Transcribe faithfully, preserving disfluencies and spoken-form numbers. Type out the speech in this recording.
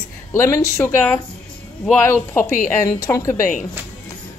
Lemon sugar, wild poppy and tonka bean.